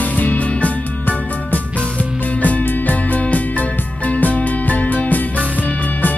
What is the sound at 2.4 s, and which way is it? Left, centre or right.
Music, left.